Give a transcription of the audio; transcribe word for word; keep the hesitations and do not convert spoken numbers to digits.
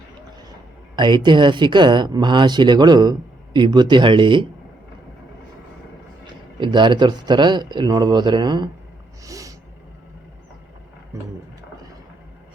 ಐತಿಹಾಸಿಕ ಮಹಾಶಿಲೆಗಳು ವಿಭೂತಿಹಳ್ಳಿ. ಇಲ್ಲಿ ದಾರಿ ತೋರಿಸ್ತಾರ, ಇಲ್ಲಿ ನೋಡ್ಬೋದ್ರಿ ನೀವು. ಹ್ಮ್.